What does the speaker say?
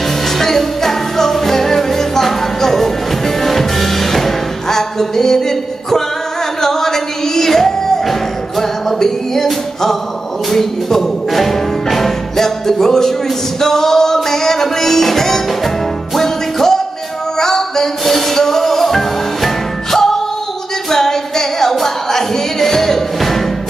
Still got so very far to go. I committed crime, Lord, I needed crime of being hungry poor. Left the grocery store, man, I'm bleeding when they caught me robbing the store. Hold it right there while I hit it.